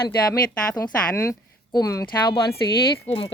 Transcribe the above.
จะเมตตาสงสารกลุ่มชาวบอนสีกลุ่ม